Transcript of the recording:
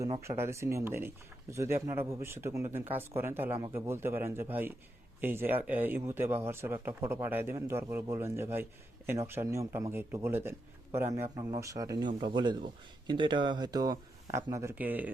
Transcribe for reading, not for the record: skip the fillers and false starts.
নকশাটা দিচ্ছি, নিয়ম দেয়নি। যদি আপনারা ভবিষ্যতে কোনোদিন কাজ করেন তাহলে আমাকে বলতে পারেন যে ভাই এই যে ইমুতে বা হোয়াটসঅ্যাপে একটা ফটো পাঠিয়ে দেবেন, দেওয়ার পরে বলবেন যে ভাই এই নকশার নিয়মটা আমাকে একটু বলে দেন, পরে আমি আপনার নকশার নিয়মটা বলে দেবো। কিন্তু এটা হয়তো আপনাদেরকে